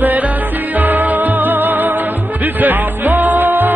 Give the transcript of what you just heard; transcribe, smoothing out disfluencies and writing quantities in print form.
Dice. Amor.